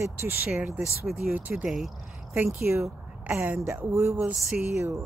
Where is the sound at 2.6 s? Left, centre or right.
Right.